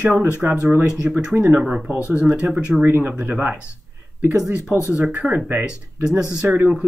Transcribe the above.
Shown describes the relationship between the number of pulses and the temperature reading of the device. Because these pulses are current-based, it is necessary to include